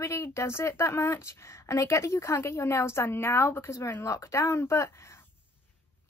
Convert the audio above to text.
Nobody does it that much, and I get that you can't get your nails done now because we're in lockdown, but